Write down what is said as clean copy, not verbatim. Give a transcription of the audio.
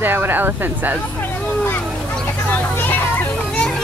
There, what an elephant says.